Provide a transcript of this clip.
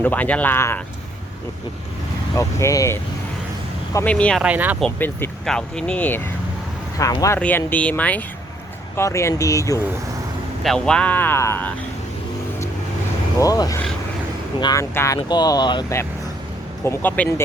นุบาลยะลา โอเค ก็ไม่มีอะไรนะ ผมเป็นศิษย์เก่าที่นี่ ถามว่าเรียนดีไหม ก็เรียนดีอยู่ แต่ว่า โอ้ยงานการก็แบบผมก็เป็นเด็ก